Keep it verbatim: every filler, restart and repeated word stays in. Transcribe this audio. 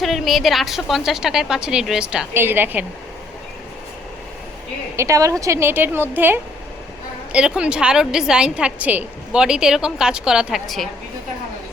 বছরের মেয়েদের আটশো পঞ্চাশ টাকায় পাচ্ছেন এই ড্রেসটা। এই যে দেখেন, এটা আবার হচ্ছে নেটের মধ্যে এরকম ঝাড়র ডিজাইন থাকছে, বডিতে এরকম কাজ করা থাকছে।